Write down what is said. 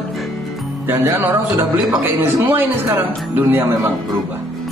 Jangan-jangan orang sudah beli pakai ini semua ini sekarang. Dunia memang berubah.